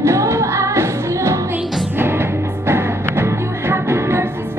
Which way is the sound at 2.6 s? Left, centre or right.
Right.